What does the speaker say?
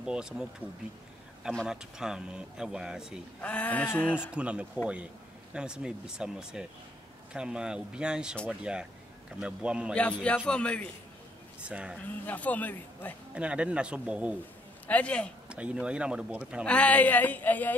Bɔ sɛ mopɛ obi ama no ato paano ɛwɔ ha sei. Ɛno nso ho sukuu na mekɔɔyɛ. Na mesɛ mebisa mo sɛ kama obiara nhyɛ hɔ deɛ a, ka mɛboa mo ma yɛyɛ adwuma. Yɛafa ɔma wie. Saa. Yɛafa ɔma wie. Ɛna ade no na so bɔ hɔ o. Ɛdeɛ. Ayi no, ayi na mɔde bɔ pepa na mɔde bɔ. Ɛyɛ.